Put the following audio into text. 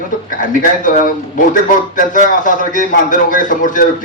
म्हणतो काय मी काय बहुतेक त्यांचं असं असेल की मानधन वगैरे समोरच्या व्यक्ती.